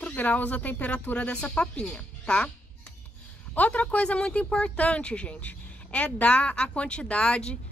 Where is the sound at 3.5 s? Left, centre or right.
Left.